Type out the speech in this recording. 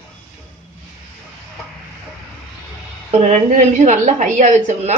ஒரு 2 நிமிஷம் நல்லா ஹையாக வச்சோம்னா.